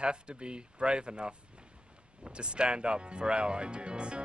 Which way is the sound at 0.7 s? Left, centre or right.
Right.